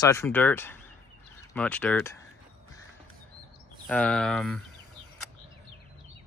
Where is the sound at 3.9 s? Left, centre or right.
Centre.